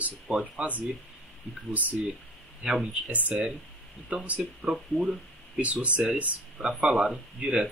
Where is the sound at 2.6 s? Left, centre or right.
Centre.